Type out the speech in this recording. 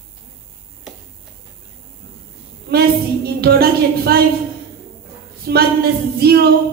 Messi, introduction 5, smartness 0.